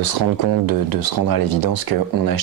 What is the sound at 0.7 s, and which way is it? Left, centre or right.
Speech, right.